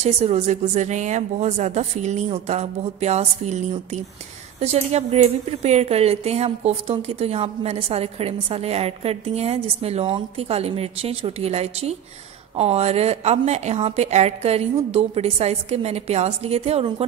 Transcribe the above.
अच्छे से रोज़े गुजर रहे हैं, बहुत ज़्यादा फील नहीं होता, बहुत प्यास फील नहीं होती। तो चलिए अब ग्रेवी प्रिपेयर कर लेते हैं हम कोफ्तों की। तो यहाँ पर मैंने सारे खड़े मसाले ऐड कर दिए हैं, जिसमें लौंग थी, काली मिर्चें, छोटी इलायची, और अब मैं यहाँ पे ऐड कर रही हूँ 2 बड़े साइज़ के मैंने प्याज लिए थे और उनको।